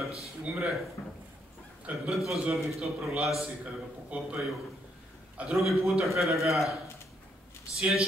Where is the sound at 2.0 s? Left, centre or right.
Centre.